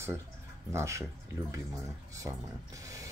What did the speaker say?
Наши любимые самые.